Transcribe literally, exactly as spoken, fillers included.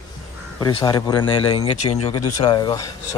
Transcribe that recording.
और ये सारे पूरे नए लगेंगे, चेंज होके दूसरा आएगा।